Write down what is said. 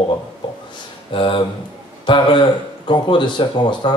Roman. Bon. Par un concours de circonstances,